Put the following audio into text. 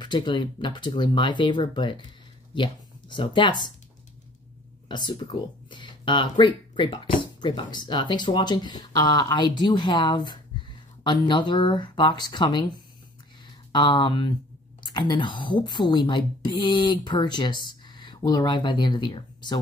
Not particularly my favorite, but yeah. So that's super cool. Great, great box. Great box. Thanks for watching. I do have another box coming. And then hopefully my big purchase will arrive by the end of the year. So.